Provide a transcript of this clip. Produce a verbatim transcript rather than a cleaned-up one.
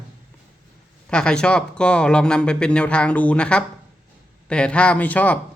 ถ้าใครชอบก็ลองนำไปเป็นแนวทางดูนะครับ แต่ถ้าไม่ชอบ